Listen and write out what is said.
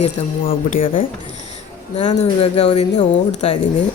Move ಆಗಿಬಿಟ್ಟಿದ್ದಾರೆ. ನಾನು ಇವಾಗ ಅವರಿಂದ ಓಡ್ತಾ ಇದ್ದೀನಿ.